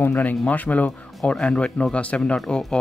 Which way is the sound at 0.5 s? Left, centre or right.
Left.